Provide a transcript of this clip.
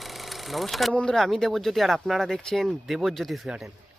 নমস্কার বন্ধুরা, আমি দেবজ্যোতি আর আপনারা দেখছেন দেবজ্যোতিষ গার্ডেন।